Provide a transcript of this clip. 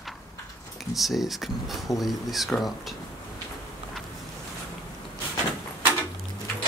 You can see it's completely scrapped.